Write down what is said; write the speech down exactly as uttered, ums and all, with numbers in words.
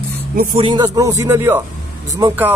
No furinho das bronzinas ali, ó. Dos mancal.